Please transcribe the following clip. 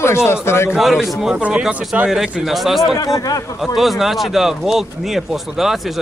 Govorili smo upravo kako smo i rekli na sastanku, a to znači da Wolt nije poslodavac, već da